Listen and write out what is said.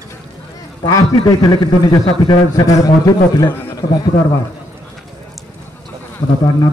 Pass ବି ଦେଇଥିଲେ, କିନ୍ତୁ ନିଜ ସାଥୀ ସେଠାରେ ମହଜୁଦ ନଥିଲେ ଏବଂ ପୁନର୍ବାର।